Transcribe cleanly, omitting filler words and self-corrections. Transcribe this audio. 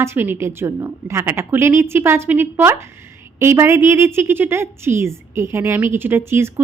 5 মিনিটের জন্য। ঢাকাটা খুলে নিচ্ছি 5 মিনিট পর। এইবারে দিয়ে দিচ্ছি কিছুটা চিজ। এখানে আমি কিছুটা চিজ।